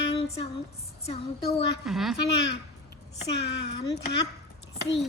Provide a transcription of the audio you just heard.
งสองตัว อ่าฮะ ขนาด3/4